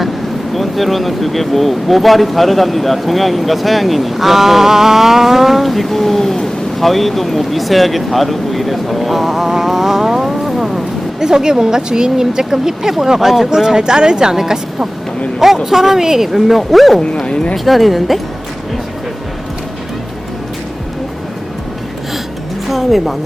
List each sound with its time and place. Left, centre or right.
0.5 s speech: centre
5.6 s speech: centre
11.2 s speech: right; by 18.2 s centre
22.7 s speech: centre